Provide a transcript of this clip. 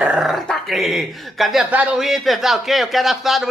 Tá aqui! Cadê a Saruí, você sabe o quê? Eu quero a Saruí.